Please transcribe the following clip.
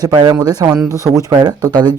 পায়রার মধ্যে সামান্য সবুজ পায়রা, তো তাদের।